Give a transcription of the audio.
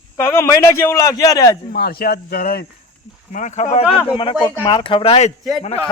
કાકા, મહિના કેવું લાગશે યાર આજ. મારશે આજ જરાય. મને ખબર હતી કે મને કોક માર ખવડાય જ. મને.